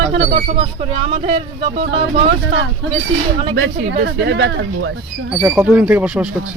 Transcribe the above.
এখানে বসবাস করি, আমাদের যতটা বয়স তার বেশি, অনেক বেশি বেশি। আচ্ছা, কতদিন থেকে বসবাস করছে?